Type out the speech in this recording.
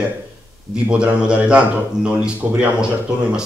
Vi potranno dare tanto, non li scopriamo certo noi, ma